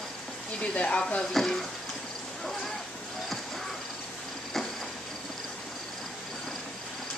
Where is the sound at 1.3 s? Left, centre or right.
Centre.